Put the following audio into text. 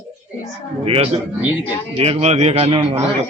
దిగ దిగక మళ్ళీ దిగక అన్నీ.